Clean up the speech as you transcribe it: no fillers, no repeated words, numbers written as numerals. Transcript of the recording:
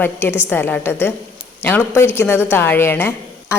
പറ്റിയൊരു സ്ഥലമാട്ടത്. ഞങ്ങളിപ്പോൾ ഇരിക്കുന്നത് താഴെയാണ്.